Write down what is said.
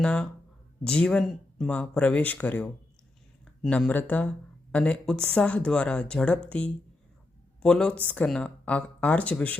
જીવનમાં પ્રવેશ કર્યો. નમ્રતા અને ઉત્સાહ દ્વારા ઝડપથી પોલોત્સ્કના આર્ચબિશપ.